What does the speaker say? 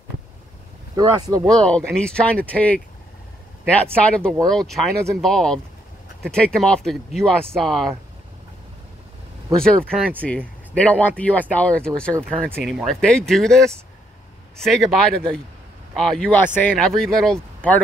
The rest of the world, and he's trying to take that side of the world, China's involved, to take them off the U.S. Reserve currency. They don't want the U.S. dollar as the reserve currency anymore. If they do this, say goodbye to the USA and every little part